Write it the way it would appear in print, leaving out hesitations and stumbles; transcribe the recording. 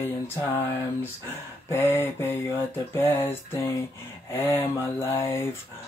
Times. Baby, you're the best thing in my life.